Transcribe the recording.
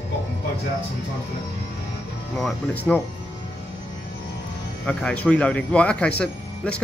Bottom bugs out sometimes, doesn't it? Right, well it's not. Okay, it's reloading. Right, okay, so let's go.